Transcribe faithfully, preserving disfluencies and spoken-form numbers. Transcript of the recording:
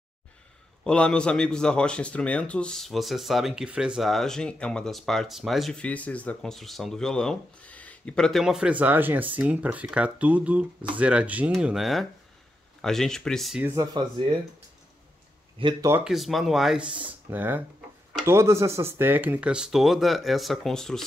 Olá, meus amigos da Rocha Instrumentos. Vocês sabem que fresagem é uma das partes mais difíceis da construção do violão. E para ter uma fresagem assim, para ficar tudo zeradinho, né? A gente precisa fazer retoques manuais, né? Todas essas técnicas, toda essa construção.